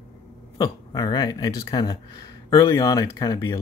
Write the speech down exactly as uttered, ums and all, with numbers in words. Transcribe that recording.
Oh, all right. I just kind of, early on, I'd kind of be a